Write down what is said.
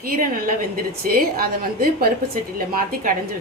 கீரை நல்லா வெந்துருச்சு. அதை வந்து பருப்பு சட்டியில் மாற்றி கடைஞ்சி.